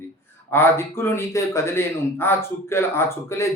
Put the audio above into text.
ఆ దిక్కులు నీతో కదిలేను, ఆ చుక్కలే.